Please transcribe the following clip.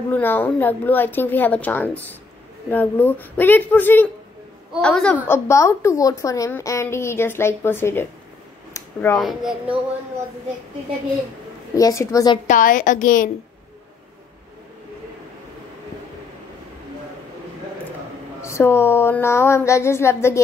Blue now. Dark blue, I think we have a chance. Dark blue. Wait, it's proceeding. I was about to vote for him and he just like proceeded. Wrong. And then no one was elected again. Yes, it was a tie again. So now I just left the game.